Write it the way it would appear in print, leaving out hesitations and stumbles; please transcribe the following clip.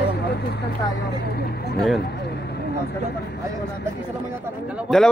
Ayun. Dalawa.